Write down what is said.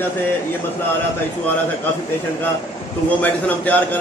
से ये मसला आ रहा था, इशू आ रहा था काफ़ी पेशेंट का, तो वो मेडिसिन हम तैयार कर।